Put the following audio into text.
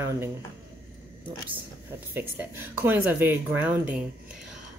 Oops, I have to fix that. Coins are very grounding.